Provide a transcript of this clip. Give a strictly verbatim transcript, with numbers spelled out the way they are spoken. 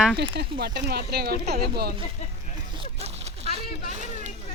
Mutton మాత్రమే కాబట్టి అదే బాగుంది.